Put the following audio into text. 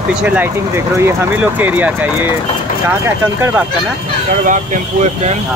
पीछे लाइटिंग देख रहे हो, ये हम ही लोग के एरिया का है। ये कहाँ का है? कंकड़बाग का ना? Kankarbagh tempo stand.